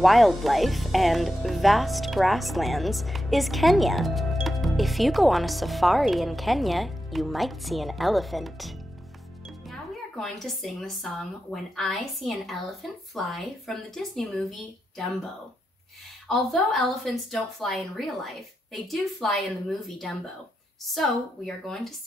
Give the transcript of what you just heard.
Wildlife and vast grasslands is Kenya. If you go on a safari in Kenya, you might see an elephant. Now we are going to sing the song When I See an Elephant Fly from the Disney movie Dumbo. Although elephants don't fly in real life, they do fly in the movie Dumbo. So we are going to